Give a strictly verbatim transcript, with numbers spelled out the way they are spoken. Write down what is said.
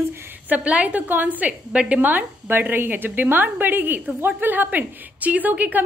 Supply तो constant but demand बढ़ रही है। जब डिमांड बढ़ेगी तो what will happen? चीजों की कमी।